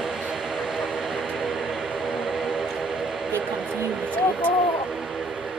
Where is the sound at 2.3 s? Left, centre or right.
Centre.